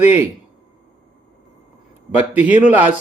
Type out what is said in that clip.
భక్తిహీనుల.